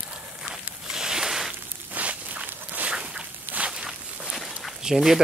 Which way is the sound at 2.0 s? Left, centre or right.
Right.